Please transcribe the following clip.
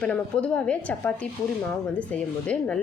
இப்போ நம்ம பொதுவாகவே சப்பாத்தி பூரி மாவு வந்து செய்யும்போது நல்லா